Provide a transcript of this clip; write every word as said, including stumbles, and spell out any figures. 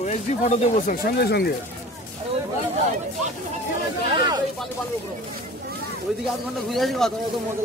HD photo দেবো sir সঙ্গে সঙ্গে। ওইদিকে আধ ঘন্টা ঘুরে আসি, তো মজা।